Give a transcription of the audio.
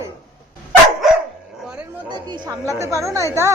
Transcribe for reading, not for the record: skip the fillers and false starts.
ঘরের মধ্যে কি সামলাতে পারো না এটা?